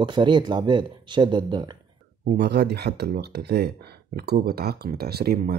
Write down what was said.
واكثرية العباد شادة الدار. وما غادي حتى الوقت ذا الكوبا تعقمت 20 مرة.